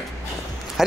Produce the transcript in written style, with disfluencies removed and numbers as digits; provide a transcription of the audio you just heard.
How